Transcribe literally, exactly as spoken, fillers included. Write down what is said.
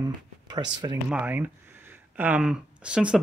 Press fitting mine. Um, since the